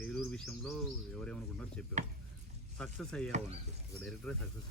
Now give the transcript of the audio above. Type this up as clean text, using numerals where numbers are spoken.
Failure విషయంలో ఎవరేమనుకుంటున్నారో చెప్పావు. Success అయ్యావు అనుకో, ఒక డైరెక్టర్ సక్సెస్.